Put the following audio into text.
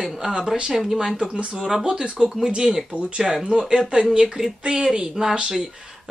Обращаем внимание только на свою работу и сколько мы денег получаем. Но это не критерий нашей